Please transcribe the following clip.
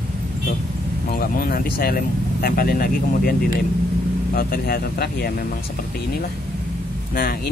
Tuh, mau nggak mau nanti saya lem, tempelin lagi kemudian dilem. Kalau terlihat retak ya memang seperti inilah. Nah,